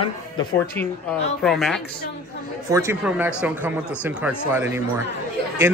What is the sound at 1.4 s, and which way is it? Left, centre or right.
A man's voice, centre.